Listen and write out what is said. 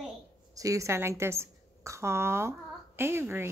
So you say like this, call Avery.